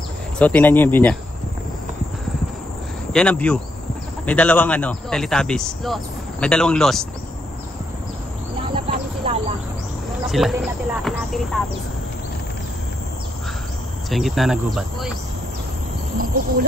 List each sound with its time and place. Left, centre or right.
0.4 s speech: centre
3.1 s speech: centre
8.7 s a sound: centre
10.2 s speech: centre
14.1 s speech: centre